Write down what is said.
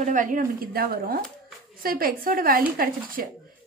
Value நம்மளுக்கு இதுதான் வரும். ஸோ இப்போ எக்ஸோட வேல்யூ கிடச்சிருச்சு.